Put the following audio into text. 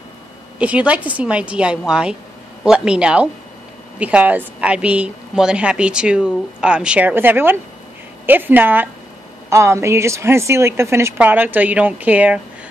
If you'd like to see my DIY, let me know, because I'd be more than happy to share it with everyone. If not, and you just want to see like the finished product, or you don't care,